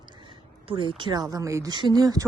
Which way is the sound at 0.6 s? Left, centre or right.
Centre.